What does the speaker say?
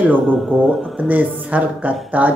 लोगों को अपने सर का ताज।